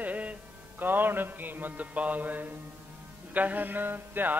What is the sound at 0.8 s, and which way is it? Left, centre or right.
Mantra, right.